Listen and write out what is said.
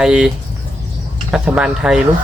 ย รัฐบาลไทยรู้